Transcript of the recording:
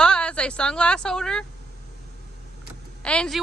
As a sunglass holder. Angie,